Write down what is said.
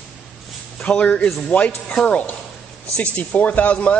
Color is white pearl. 64,000 miles.